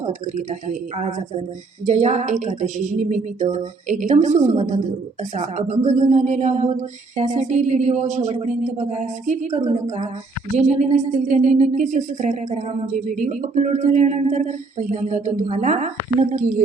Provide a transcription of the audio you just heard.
स्वागत करीत आहे. आज आपण जया एकादशी निमित्त एकदम सुमधुर असा अभंग घेऊन आलेलो आहोत. त्यासाठी व्हिडिओ शेवटपर्यंत बघा, स्किप करू नका. जे नवीन असतील त्यांनी नक्की सबस्क्राईब करा, म्हणजे व्हिडिओ अपलोड झाल्यानंतर पहिल्यांदा तुम्हाला नक्की.